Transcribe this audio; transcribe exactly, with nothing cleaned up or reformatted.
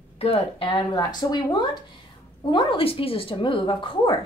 Good, and relax. So we want, we want all these pieces to move, of course.